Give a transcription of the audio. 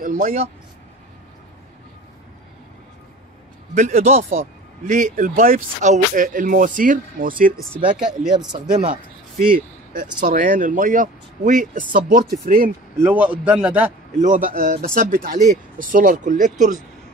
المية، بالإضافة لل pipes أو المواسير، مواسير السباكه اللي هي بستخدمها في سريان المية، وال support frame اللي هو قدامنا ده اللي هو بثبت عليه ال solar collectors.